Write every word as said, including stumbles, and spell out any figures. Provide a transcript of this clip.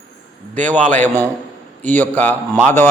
దేవాలయము ఈ యొక్క మాధవ.